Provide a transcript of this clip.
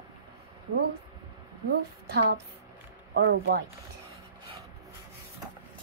Rooftops are white.